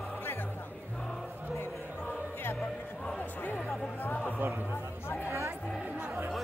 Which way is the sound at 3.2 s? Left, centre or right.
Left.